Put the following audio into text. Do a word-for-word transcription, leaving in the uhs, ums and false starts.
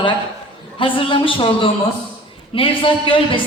Hazırlamış olduğumuz Nevzat Gölbes.